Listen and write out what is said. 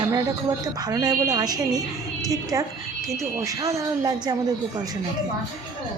ক্যামেরাটা খুব একটা ভালো নয় বলে আসেনি ঠিকঠাক, কিন্তু অসাধারণ লাগছে আমাদের গোপাল সোনাকে।